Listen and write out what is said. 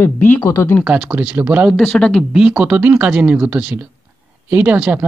B কতদিন কাজ করেছিল, বলার উদ্দেশ্যটা কি, বি কতদিন কাজে নিযুক্ত ছিল, এইটা হচ্ছে আপনার।